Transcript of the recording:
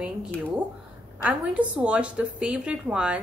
You. I'm going to swatch the favorite one.